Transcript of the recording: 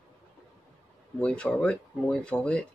Moving forward.